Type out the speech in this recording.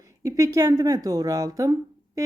İpi kendime doğru aldım.